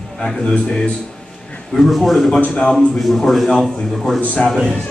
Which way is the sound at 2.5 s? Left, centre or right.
Centre.